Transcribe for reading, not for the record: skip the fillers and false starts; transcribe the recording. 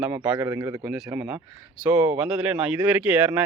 நம்ம பார்க்குறதுங்கிறது கொஞ்சம் சிரமம் தான். ஸோ வந்ததுலேயே நான் இது வரைக்கும் ஏறின.